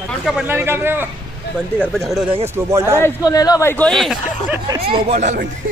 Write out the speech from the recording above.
उसका बदला निकाल रहे हो। बंटी घर पे झगड़े हो जाएंगे। स्लो बॉल डाल। इसको ले लो भाई कोई। स्लो बॉल डाल बंटी।